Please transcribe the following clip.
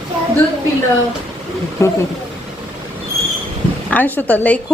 दूध पिलं. अंशू तर लई.